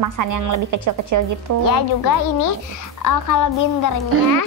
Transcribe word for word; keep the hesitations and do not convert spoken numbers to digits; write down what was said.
Kemasan yang lebih kecil-kecil gitu. Ya juga ini uh, kalau bindernya.